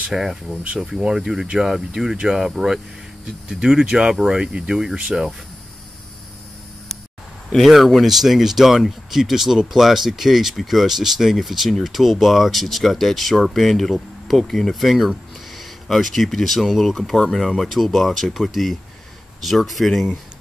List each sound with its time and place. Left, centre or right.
0.1 s speech: centre
7.4 s speech: centre